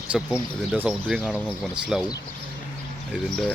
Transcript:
പച്ചപ്പും ഇതിന്റെ സൗന്ദര്യം കാണുമ്പോൾ നമുക്ക് മനസ്സിലാവും. ഇതിന്റെ.